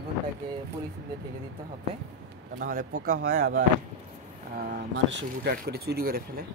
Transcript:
বেগুনটাকে polythene দিয়ে ঢেকে দিতে হবে, তা নাহলে পোকা হয়, আবার মানুষ হুটহাট করে চুরি করে ফেলে।